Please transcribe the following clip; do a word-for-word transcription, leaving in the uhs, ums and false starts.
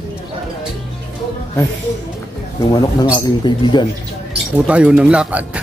Ay, yung manok ng aking kaibigan. Po tayo ng lakad.